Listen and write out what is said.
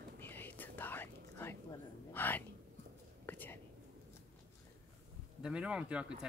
Mihăiță, da, ani, ani, ani. Câți ani? Dar mereu m-am întrebat câți ani.